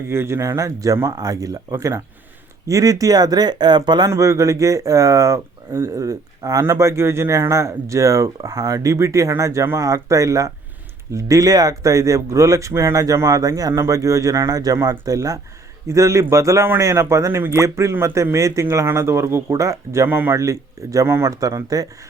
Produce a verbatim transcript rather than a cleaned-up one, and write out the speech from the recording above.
ಯೋಜನೆ ಹಣ ಜಮಾ ಆಗಿಲ್ಲ, ಓಕೆನಾ? ಈ ರೀತಿ ಆದರೆ ಫಲಾನುಭವಿಗಳಿಗೆ ಆ, ಅನ್ನಭಾಗ್ಯ ಯೋಜನೆ ಹಣ ಜ D B T ಹಣ ಜಮಾ ಆಗ್ತಾ ಇಲ್ಲ, ಡಿಲೇ ಆಗ್ತಾ ಇದೆ. ಗೃಹಲಕ್ಷ್ಮಿ ಹಣ ಜಮಾ ಆದಂಗೆ ಅನ್ನಭಾಗ್ಯ ಯೋಜನೆ ಹಣ ಜಮಾ ಆಗ್ತಾ ಇಲ್ಲ. ಇದರಲ್ಲಿ ಬದಲಾವಣೆ ಏನಪ್ಪ ಅಂದರೆ, ನಿಮಗೆ ಏಪ್ರಿಲ್ ಮತ್ತು ಮೇ ತಿಂಗಳ ಹಣದವರೆಗೂ ಕೂಡ ಜಮಾ ಮಾಡಲಿ ಜಮಾ ಮಾಡ್ತಾರಂತೆ.